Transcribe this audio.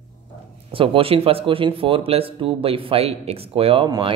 So question, first question, 4 plus 2 by 5 x square.